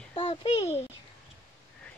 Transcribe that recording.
Papi.